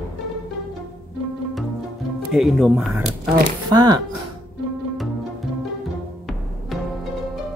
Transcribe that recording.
Indomaret, Alfa.